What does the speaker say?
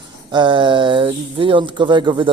Wyjątkowego wydarzenia.